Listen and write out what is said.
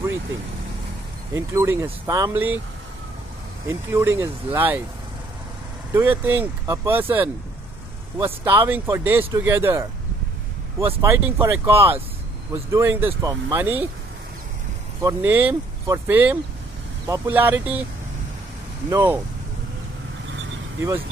Everything, including his family, including his life. Do you think a person who was starving for days together, who was fighting for a cause, was doing this for money, for name, for fame, popularity? No. He was